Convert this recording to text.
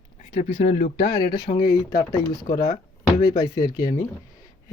এটার পিছনের লুকটা, আর এটার সঙ্গে এই তারটা ইউজ করা এভাবেই পাইছি আর কি আমি।